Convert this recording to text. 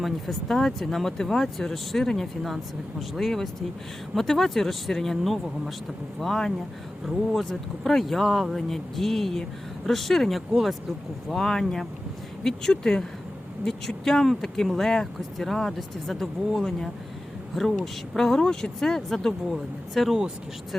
Маніфестацію на мотивацію розширення фінансових можливостей, мотивацію розширення нового масштабування, розвитку, проявлення, дії, розширення кола спілкування, відчути відчуттям таким легкості, радості, задоволення, гроші. Про гроші — це задоволення, це розкіш, це